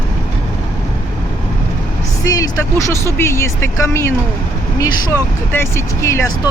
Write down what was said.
Сіль таку, що собі їсти, каміну, мішок 10 кіля.